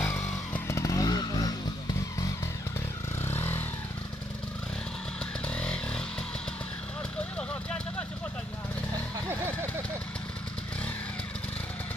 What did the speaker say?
Porco, io lo so, pianta qua si può tagliare.